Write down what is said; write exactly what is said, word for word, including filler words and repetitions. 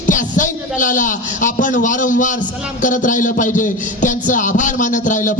त्या सैन्य दलाला आपण वारंवार सलाम करत राहिलं पाहिजे, त्यांचं आभार मानत राहिलं.